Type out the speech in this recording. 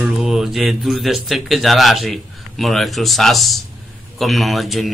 বলবো যে দূর দেশ থেকে যারা আসে মনে হয় একটু শ্বাস কম নেওয়ার জন্য।